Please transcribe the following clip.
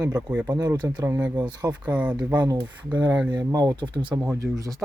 Brakuje panelu centralnego, schowka, dywanów. Generalnie mało co w tym samochodzie już zostało.